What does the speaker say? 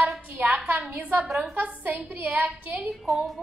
Que a camisa branca sempre é aquele combo.